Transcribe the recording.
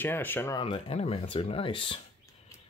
Yeah, Shenron the Animancer, nice.